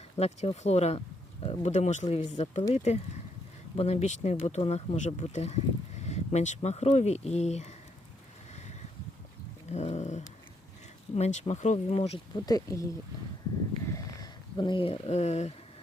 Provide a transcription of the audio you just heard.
Лактіофлора буде можливість запилити, бо на бічних бутонах може бути менш махрові і менш махрові можуть бути, і вони.